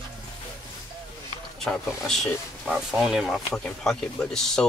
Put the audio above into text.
I'm trying to put my phone in my fucking pocket, but it's so